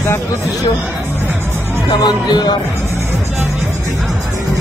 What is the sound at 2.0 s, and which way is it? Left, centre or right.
Speech, left.